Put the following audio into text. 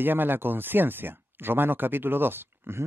Llama la conciencia. Romanos capítulo 2.